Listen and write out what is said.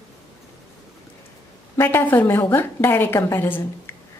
Metaphor में होगा direct comparison.